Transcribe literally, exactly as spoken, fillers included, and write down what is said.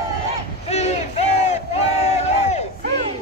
¡Sí se puede!